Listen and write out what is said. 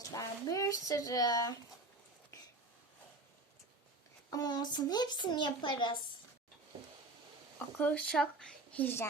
Bir sürü. Ama olsun, hepsini yaparız. Okul çok hijyen.